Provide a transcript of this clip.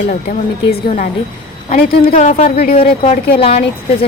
होत्या, मग मी तेच घेऊन आली आणि इथून मी थोडाफार व्हिडिओ रेकॉर्ड केला आणि तिथं.